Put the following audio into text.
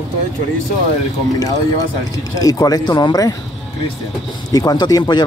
De chorizo, el combinado lleva salchicha. ¿Y cuál es tu nombre? Cristian. ¿Y cuánto tiempo llevas?